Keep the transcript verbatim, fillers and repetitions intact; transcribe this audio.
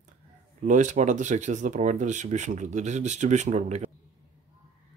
Lowest part of the structures the provide the distribution road. That is distribution road.